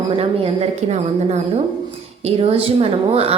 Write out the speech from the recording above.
మీ అందరికీ నా వందనాలు. ఈరోజు మనము